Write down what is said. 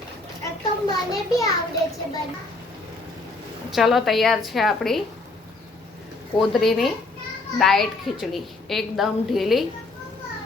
આ તો મને બી આવડે છે. ચલો, તૈયાર છે આપણી કોદરીની ડાયટ ખીચડી, એકદમ ઢીલી.